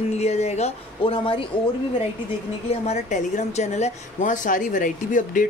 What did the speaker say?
लिया जाएगा। और हमारी और भी वैरायटी देखने के लिए हमारा टेलीग्राम चैनल है, वहाँ सारी वैरायटी भी अपडेट।